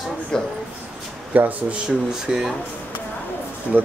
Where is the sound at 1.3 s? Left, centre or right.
Right.